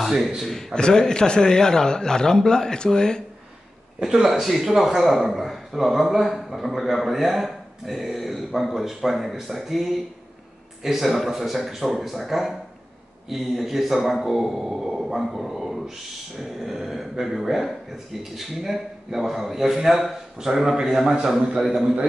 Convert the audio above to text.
Sí. Eso es, esta se ve la Rambla, esto es. Sí, esto es la bajada de la Rambla. Esto es la Rambla que va por allá, el Banco de España que está aquí, esta es la Plaza de San Cristóbal que está acá, y aquí está el Banco BBVA, que es aquí esquina, y la bajada. Y al final, pues hay una pequeña mancha muy clarita, muy clarita.